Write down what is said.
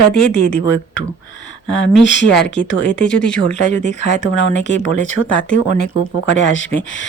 দিয়ে দিয়ে দিব একটু মিশিয়ে আর কি। তো এতে যদি ঝোলটা যদি খায়, তোমরা অনেকেই বলেছো, তাতেও অনেক উপকারে আসবে।